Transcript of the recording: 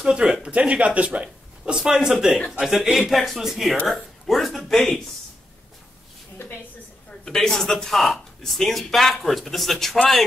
Go through it. Pretend you got this right. Let's find some things. I said apex was here. Where's the base? The base is The base is the top. It seems backwards, but this is a triangle.